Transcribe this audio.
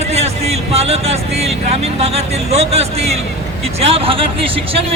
असतील, पालक असतील, ग्रामीण भागातील लोक असतील, की ज्या भागातली शिक्षण.